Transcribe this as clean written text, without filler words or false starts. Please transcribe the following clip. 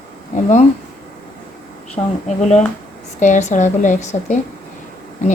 এবং এগুলো স্কোয়ার ছাড়াগুলো একসাথে, মানে।